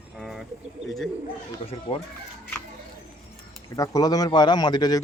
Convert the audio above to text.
আর এই যে এই পাশের পর এটা খোলা দমের পায়রা, মাদিটা যেহেতু।